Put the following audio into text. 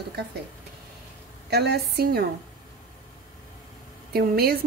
Do café. Ela é assim, ó. Tem o mesmo